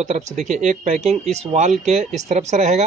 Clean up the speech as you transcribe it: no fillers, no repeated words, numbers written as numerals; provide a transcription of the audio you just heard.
तरफ से देखिए एक पैकिंग इस वाल के इस तरफ से रहेगा।